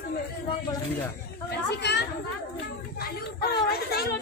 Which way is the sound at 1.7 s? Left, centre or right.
Left.